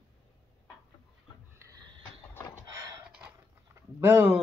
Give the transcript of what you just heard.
Boom.